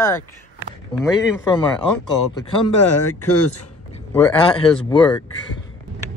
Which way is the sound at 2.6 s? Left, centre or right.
Left.